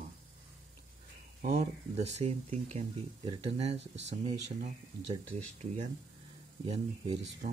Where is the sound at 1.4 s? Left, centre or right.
Right.